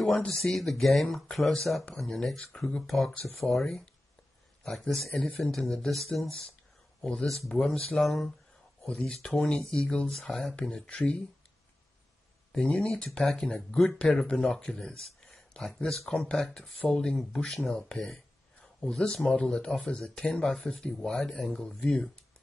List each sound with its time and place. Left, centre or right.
0.4 s speech: centre
7.0 s speech: centre
7.2 s speech: centre
8.8 s speech: centre
12.5 s speech: centre
16.8 s speech: centre